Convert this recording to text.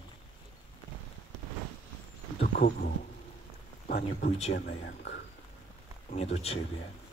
Do kogo, Panie, pójdziemy, jak nie do Ciebie?